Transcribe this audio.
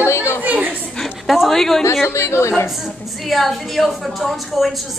Illegal. That's illegal in here. That's illegal in here. The video for Don't Go Into.